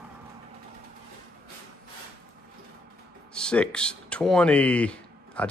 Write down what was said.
620. I